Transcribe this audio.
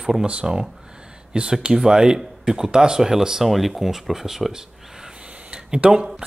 Formação. Isso aqui vai dificultar a sua relação ali com os professores. Então,